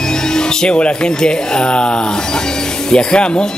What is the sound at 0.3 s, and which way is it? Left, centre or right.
Speech, centre.